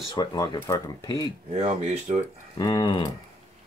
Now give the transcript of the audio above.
Sweating like a fucking pig. Yeah, I'm used to it.